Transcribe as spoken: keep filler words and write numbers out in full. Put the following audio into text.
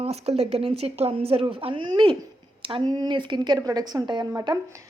మాస్కుల దగ్గర నుంచి క్లెన్జరు అన్నీ అన్ని skin care products ఉంటాయి అన్నమాట.